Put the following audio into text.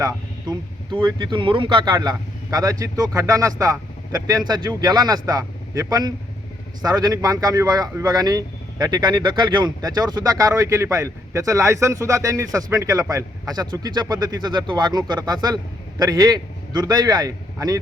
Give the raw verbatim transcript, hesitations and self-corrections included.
तुम तू तिथून मुरुम का काढला? कदाचित तो खड्डा नसता तर त्यांचा जीव गेला नसता. हे पण सार्वजनिक बांधकाम विभागा विभागाने या ठिकाणी दखल घेऊन त्याच्यावर सुद्धा कारवाई केली पाहिजे. त्याचं लायसन्ससुद्धा त्यांनी सस्पेंड केलं पाहिजे. अशा चुकीच्या पद्धतीचं जर तो वागणूक करत असेल तर हे दुर्दैवी आहे आणि.